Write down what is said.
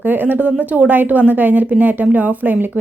എന്നിട്ട് ഇതൊന്ന് ചൂടായിട്ട് വന്നു കഴിഞ്ഞാൽ പിന്നെ ഏറ്റവും ലോ ഫ്ലെയിമിലേക്ക്.